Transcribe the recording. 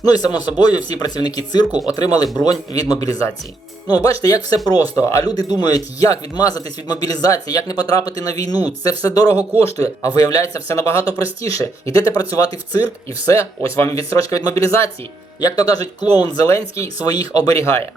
Ну і само собою, всі працівники цирку отримали бронь від мобілізації. Ну, бачите, як все просто. А люди думають, як відмазатись від мобілізації, як не потрапити на війну, це все дорого коштує. А виявляється, все набагато простіше. Йдете працювати в цирк, і все, ось вам і відстрочка від мобілізації. Як то кажуть, клоун Зеленський своїх оберігає.